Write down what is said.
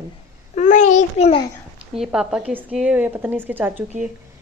मैं एक भी ना। ये पापा की इसकी है, ये पता नहीं इसके चाचू की है।